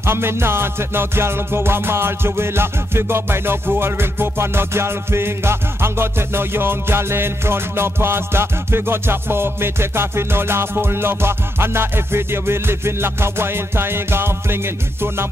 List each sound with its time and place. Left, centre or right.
0.0 s music: right